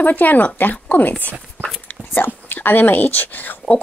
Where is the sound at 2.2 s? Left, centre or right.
Left.